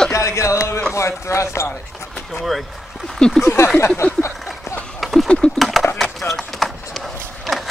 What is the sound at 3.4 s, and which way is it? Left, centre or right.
Speech, left.